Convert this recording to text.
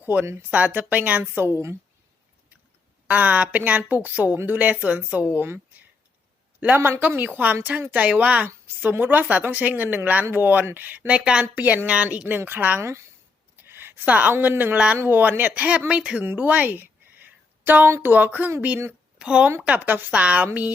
คนสาจะไปงานโสม เป็นงานปลูกโสมดูแลสวนโสม แล้วมันก็มีความชั่งใจว่า สมมุติว่าสาต้องใช้เงิน1 ล้านวอนในการเปลี่ยนงานอีกหนึ่งครั้ง สาเอาเงิน1 ล้านวอนเนี่ยแทบไม่ถึงด้วย จองตั๋วเครื่องบินพร้อมกับสามี